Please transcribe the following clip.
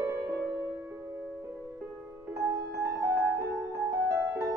(no speech)